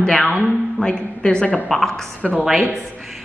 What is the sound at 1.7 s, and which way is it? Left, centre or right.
Speech, centre.